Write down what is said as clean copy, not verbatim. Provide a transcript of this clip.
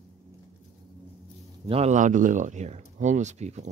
Not allowed to live out here. Homeless people.